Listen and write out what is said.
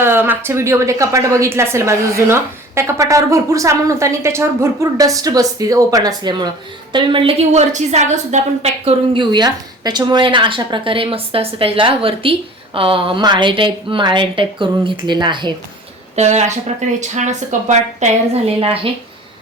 मागच्या व्हिडिओमध्ये कपाट बघितलं असेल माझं जुनं, त्या कपाटावर भरपूर सामान होतं आणि त्याच्यावर भरपूर डस्ट बसती ओपन असल्यामुळं. तर मी म्हटलं की वरची जागा सुद्धा आपण पॅक करून घेऊया. त्याच्यामुळे ना अशा प्रकारे मस्त असं त्याला वरती माळे टाईप करून घेतलेला आहे. तर अशा प्रकारे छान असं कपाट तयार झालेलं आहे.